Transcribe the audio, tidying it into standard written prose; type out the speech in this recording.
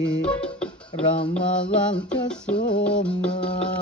Ramadaanta sooma.